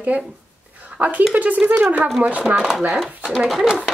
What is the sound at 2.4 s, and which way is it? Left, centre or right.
Speech, centre.